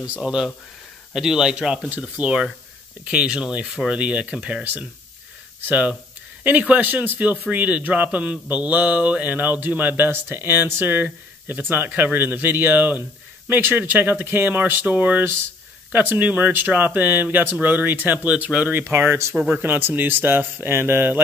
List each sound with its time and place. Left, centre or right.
0.0 s speech: centre; by 19.2 s right
19.3 s speech: centre
19.6 s speech: right